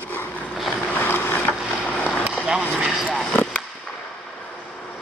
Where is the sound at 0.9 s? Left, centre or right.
Left.